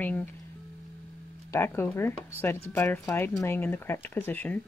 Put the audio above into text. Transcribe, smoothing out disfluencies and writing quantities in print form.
Ring back over so that it's butterflied and laying in the correct position.